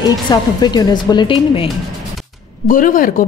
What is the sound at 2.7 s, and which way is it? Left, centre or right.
Speech, left.